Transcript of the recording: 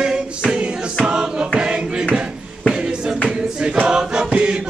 Sing the song of angry men. It is the music of the people.